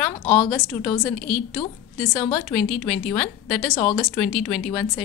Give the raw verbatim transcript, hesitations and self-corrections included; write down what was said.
From August two thousand eight to December twenty twenty-one, that is August twenty twenty-one session.